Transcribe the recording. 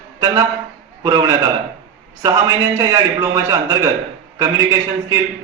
त्यांना पुरवण्यात आला. 6 महिन्यांच्या या डिप्लोमाच्या अंतर्गत कम्युनिकेशन स्किल.